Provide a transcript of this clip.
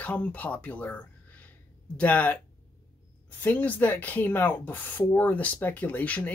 Become popular that things that came out before the speculation